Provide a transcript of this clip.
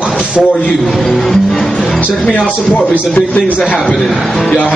For You. Check me out, support me. Some big things are happening. Y'all.